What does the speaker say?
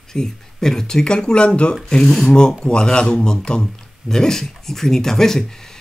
Sí, pero estoy calculando el mismo cuadrado un montón de veces, infinitas veces.